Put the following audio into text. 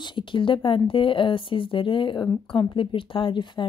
Bu şekilde ben de sizlere komple bir tarif verdim.